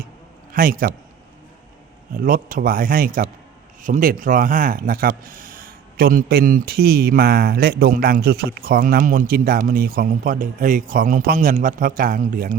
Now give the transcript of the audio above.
ให้กับ รถถวายให้กับสมเด็จร.5นะครับ จนเป็นที่มาและโด่งดังสุดๆของน้ำมนต์จินดามณีของหลวงพ่อเดิมของหลวงพ่อเงินวัดพระกลางเหลือง